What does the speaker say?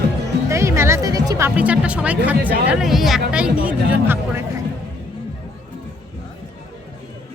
তাই এই মেলাতে দেখছি পাপড়ি চাটটা সবাই খাচ্ছে, তাহলে এই একটাই নিয়ে দুজন ভাগ করে খায়।